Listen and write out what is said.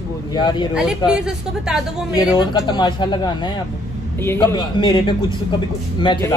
यार ये रोज का, अली प्लीज उसको बता दो, वो मेरे ये रोज का तमाशा लगाना है अब। कभी मेरे पे कुछ, कभी कुछ। मैं चला।